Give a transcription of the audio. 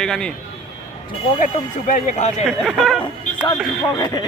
नहीं। झुकोगे तुम सुबह ये खा के। सब झुकोगे।